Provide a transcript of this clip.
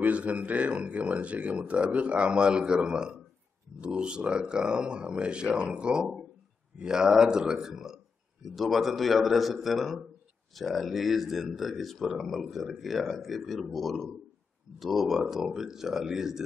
घंटे उनके मंशे के मुताबिक आमाल करना, दूसरा काम हमेशा उनको याद रखना। ये दो बातें तो याद रह सकते हैं ना। 40 दिन तक इस पर अमल करके आके फिर बोलो। दो बातों पे 40 दिन।